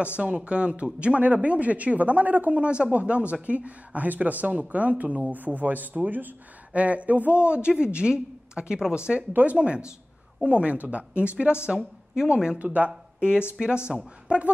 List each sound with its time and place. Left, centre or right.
0.0 s a woman's voice: right
6.7 s a woman's voice: right
9.3 s a woman's voice: right
9.6 s a woman's voice: right
12.5 s a woman's voice: right
13.2 s a woman's voice: right